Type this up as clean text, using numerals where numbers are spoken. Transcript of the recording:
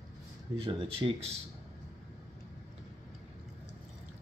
These are the cheeks.